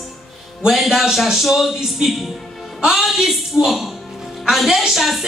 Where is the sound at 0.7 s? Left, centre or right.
Centre.